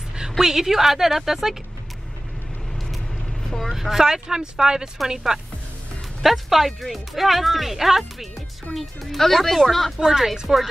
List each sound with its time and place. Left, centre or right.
0.4 s speech: centre
3.5 s speech: centre
6.2 s speech: centre
9.9 s speech: centre